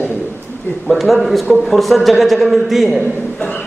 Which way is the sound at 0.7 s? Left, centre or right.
Left.